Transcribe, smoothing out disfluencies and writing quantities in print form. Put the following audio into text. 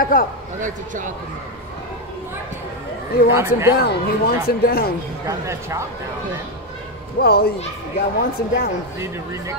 Back up. I like to chop him. He wants him down. He wants him down. He's got that chop down, man. Well, he wants him down. Need to re.